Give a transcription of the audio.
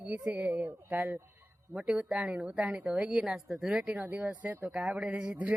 ગઈ છે કાલ મોટી ઉતાણી, ઉતાણી તો વહી ગઈ નાસ, તો ધૂળેટીનો દિવસ છે, તો કે આપણે.